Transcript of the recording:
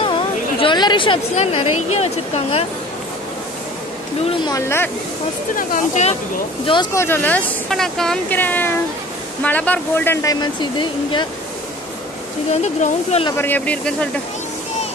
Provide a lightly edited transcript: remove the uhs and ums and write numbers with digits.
Jewellery ஷாப்ஸ்லாம் நிறைய வச்சுருக்காங்க லூலு மாலில். ஃபஸ்ட்டு நான் காமிச்சேன் ஜோஸ்கோ ஜுவல்லர்ஸ். நான் காமிக்கிறேன் மலபார் கோல்டன் டைமண்ட்ஸ். இது இங்கே, இது வந்து கிரவுண்ட் ஃப்ளோரில் பாருங்கள் எப்படி இருக்குன்னு சொல்லிட்டு.